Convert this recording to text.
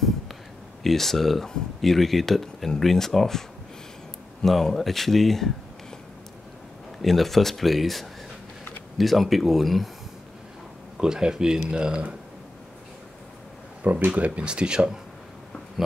Is irrigated and rinsed off. Now, actually, in the first place, this armpit wound could have been probably could have been stitched up.